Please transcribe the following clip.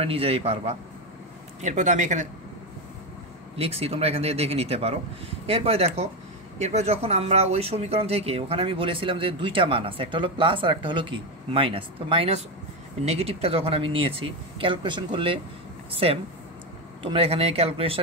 নিজেই পারবা। এরপর তো আমি এখানে লিখছি, তোমরা এখান থেকে দেখে নিতে পারো। এরপরে দেখো, এরপর যখন আমরা ওই সমীকরণ থেকে, ওখানে আমি বলেছিলাম যে দুইটা মান আছে, একটা হলো প্লাস আর একটা হলো কি মাইনাস। তো মাইনাস নেগেটিভটা যখন আমি নিয়েছি, ক্যালকুলেশন করলে সেম, তোমরা এখানে ক্যালকুলেশন।